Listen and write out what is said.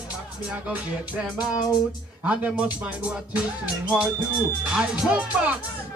Me I go get them out, and they must mind what you say or do. I boombox.